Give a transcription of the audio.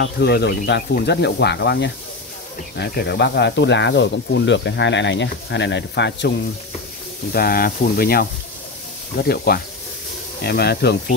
Thưa rồi chúng ta phun rất hiệu quả các bác nhé. Đấy, kể cả các bác tốt lá rồi cũng phun được cái hai loại này nhé. Hai loại này pha chung chúng ta phun với nhau rất hiệu quả. Em thường phun.